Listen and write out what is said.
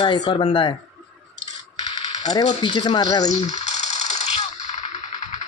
एक और बंदा है। अरे वो पीछे से मार रहा है भाई।